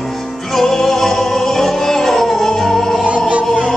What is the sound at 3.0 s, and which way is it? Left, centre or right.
Music, right.